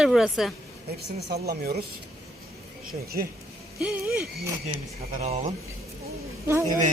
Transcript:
Burası. Hepsini sallamıyoruz. Çünkü yiyeceğimiz kadar alalım. Evet.